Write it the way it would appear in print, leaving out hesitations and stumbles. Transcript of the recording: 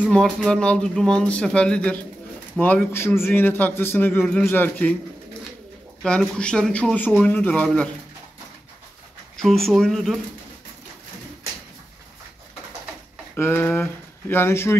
Martıların aldığı dumanlı seferlidir. Mavi kuşumuzun yine taklasını gördüğünüz erkeğin. Yani kuşların çoğusu oyunludur abiler. Çoğusu oyunludur. Yani şu